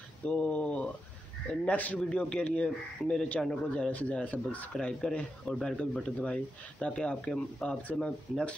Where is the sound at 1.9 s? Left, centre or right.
Centre.